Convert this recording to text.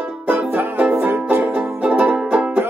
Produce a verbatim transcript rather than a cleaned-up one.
I'm five foot two.